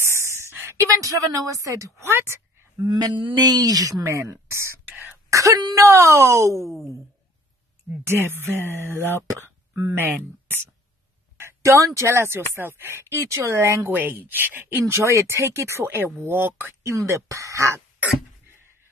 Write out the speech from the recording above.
Even Trevor Noah said, what? Management. No. Development. Don't jealous yourself. Eat your language. Enjoy it. Take it for a walk in the park.